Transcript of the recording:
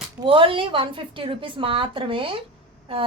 Only 150 rupees మాత్రమే.